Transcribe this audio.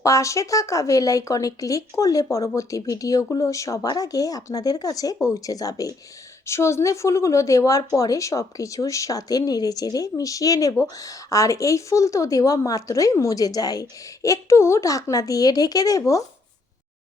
পাশে থাকা বেল আইকনে ক্লিক করলে পরবর্তী ভিডিওগুলো সবার আগে আপনাদের কাছে পৌঁছে যাবে। সজনে ফুলগুলো দেওয়ার পরে সব কিছুর সাথে নেড়ে চেড়ে মিশিয়ে নেব। আর এই ফুল তো দেওয়া মাত্রই মজে যায়। একটু ঢাকনা দিয়ে ঢেকে দেব।